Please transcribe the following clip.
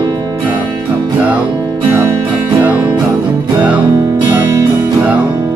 Up, up, down, up, up, down, down, up, down, up, up, down.